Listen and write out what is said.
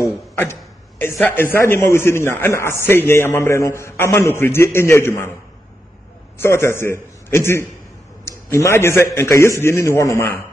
Saa nneɛma wei sɛ no nyinaa ɛna asɛe yɛn amammerɛ no ama nokoredie nyɛ adwuma no. Sɛ wɔte aseɛ? Nti imagine sɛ nka Yesu deɛ ne ni hɔnom a.